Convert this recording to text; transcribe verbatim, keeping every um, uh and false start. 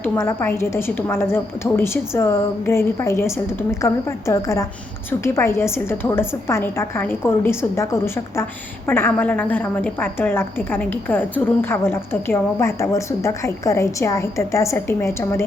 तुम्हाला पाहिजे तशी, तुम्हाला जर थोडीशीच ग्रेव्ही पाहिजे असेल तर तुम्ही कमी पातळ करा, सुकी पाहिजे असेल तर थोडंसं पाणी टाका आणि कोरडीसुद्धा करू शकता. पण आम्हाला ना घरामध्ये पातळ लागते, कारण की क चुरून खावं लागतं किंवा मग भातावरसुद्धा खाई करायची आहे, तर त्यासाठी मी याच्यामध्ये.